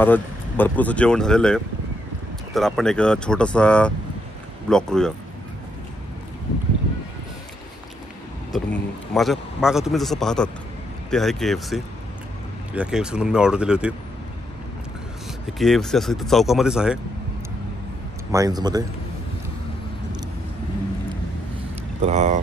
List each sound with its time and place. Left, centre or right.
0.0 s a man's voice: centre
8.5 s a man's voice: centre
15.6 s a man's voice: centre
18.3 s speech: centre
22.0 s speech: centre